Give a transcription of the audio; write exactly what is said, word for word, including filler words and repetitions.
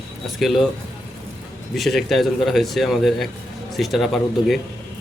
আজকে হলো বিশেষ একটা আয়োজন করা হয়েছে আমাদের এক সিস্টার আপার উদ্যোগে।